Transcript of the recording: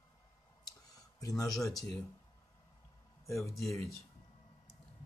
При нажатии F9.